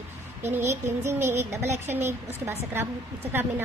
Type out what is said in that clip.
यानी एक क्लिनजिंग में, एक डबल एक्शन में, उसके बाद स्क्रब में।